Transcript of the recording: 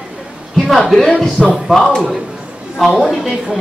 Que na grande São Paulo, aonde tem